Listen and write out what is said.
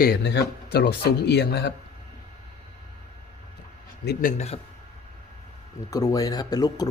กตนะครับจรดซุ้มเอียงนะครับ นิดนึงนะครับ เป็นกรวยนะครับ เป็นลูกกร